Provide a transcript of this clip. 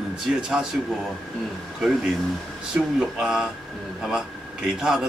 唔止係叉燒嘅喎，佢連燒肉啊，係嘛？其他嗰